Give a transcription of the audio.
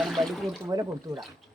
ബലി കൊടുക്കും പോലെ കൊടുത്തുവിടാം.